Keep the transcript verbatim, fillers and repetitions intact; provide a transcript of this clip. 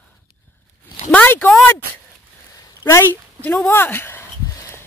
My God! Right, do you know what?